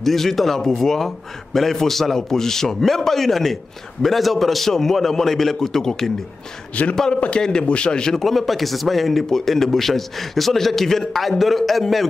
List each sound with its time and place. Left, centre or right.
0.0 s a man's voice: centre
6.7 s a man's voice: left
8.2 s speech: centre